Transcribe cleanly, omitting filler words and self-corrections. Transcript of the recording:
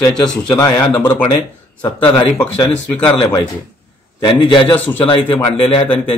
त्यांच्या सूचना ह्या नम्रपणे सत्ताधारी पक्षाने स्वीकारल्या पाहिजे. त्यांनी ज्या ज्या सूचना इथे मांडलेल्या आहेत आणि.